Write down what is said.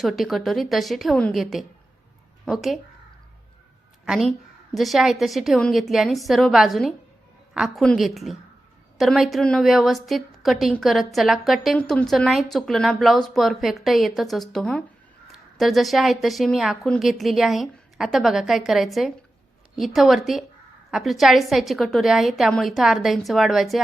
छोटी कटोरी तशी ठेवून घेते. ओके, आणि जशी आहे तशी ठेवून घेतली आणि सर्व बाजूने आखून घेतली. तर मैत्रिणींनो, व्यवस्थित कटिंग करत चला. कटिंग तुमचं नाही चुकलं ना, ब्लाऊज परफेक्ट येतच असतो. हं, तर जसे आहे तशी मी आखून घेतलेली आहे. आता बघा काय करायचं आहे, इथं वरती आपलं 40 साईजची कटोरी आहे, त्यामुळे इथं अर्धा इंच वाढवायचे.